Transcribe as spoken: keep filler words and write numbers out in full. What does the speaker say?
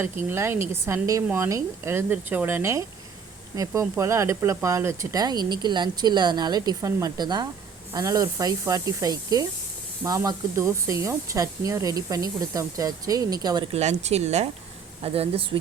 இருக்கீங்களா? இன்றைக்கி Sunday morning எழுந்திரிச்ச உடனே எப்பவும் போல் அடுப்பில் பால் வச்சுட்டேன். இன்றைக்கி லஞ்ச் இல்லாதனால டிஃபன் மட்டும்தான். அதனால் ஒரு ஃபைவ் ஃபார்ட்டி ஃபைவ்க்கு மாமாவுக்கு தோசையும் சட்னியும் ரெடி பண்ணி கொடுத்து அனுப்பிச்சாச்சு. இன்றைக்கி அவருக்கு லஞ்ச் இல்லை, அது வந்து ஸ்விக்கி.